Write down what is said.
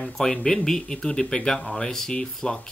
Koin BNB itu dipegang oleh si Floki.